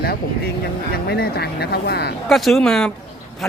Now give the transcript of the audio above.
แล้วผมเองยังไม่แน่ใจนะครับว่า ก็ซื้อมา